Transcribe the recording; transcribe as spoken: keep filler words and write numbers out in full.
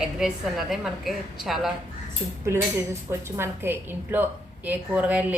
Egg rice అన్నది మనకి చాలా సింపుల్గా చేసేసుకోవచ్చు. మనకి ఇంట్లో ఏ కూరగాయలు.